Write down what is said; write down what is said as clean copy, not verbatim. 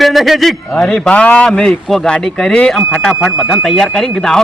નહીં હજી. અરે ભા, મેં ઇકો ગાડી કરી આમ ફટાફટ બધાને તૈયાર કરીને કીધું આવો.